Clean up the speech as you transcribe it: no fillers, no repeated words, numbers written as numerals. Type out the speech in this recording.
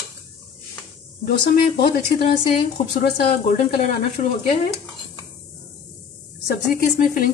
डोसा में बहुत अच्छी तरह से खूबसूरत सा गोल्डन कलर आना शुरू हो गया है। सब्जी की इसमें फिलिंग।